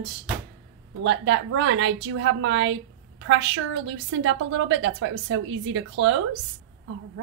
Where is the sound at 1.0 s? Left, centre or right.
Right.